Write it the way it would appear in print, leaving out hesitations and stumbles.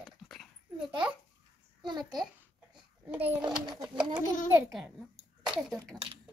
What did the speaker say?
എന്നിട്ട് നമുക്ക് എന്ത് ചെയ്യണം? നമുക്ക് ഇതെടുക്കണം, ഇതെടുത്ത് കൊടുക്കണം.